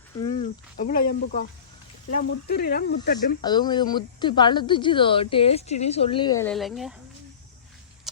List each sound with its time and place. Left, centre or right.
0.3 s speech: centre
3.4 s speech: centre